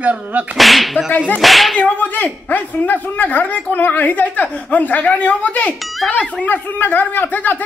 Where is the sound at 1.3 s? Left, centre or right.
Centre.